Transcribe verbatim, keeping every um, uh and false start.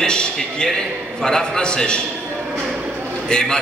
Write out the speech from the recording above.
Que quiere falar francés. E.